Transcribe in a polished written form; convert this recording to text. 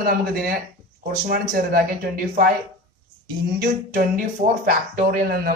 നമുക്കിതിനെ കുറച്ചുകൂടി ചെറുതാക്കി 25 into 24 factorial എന്ന്.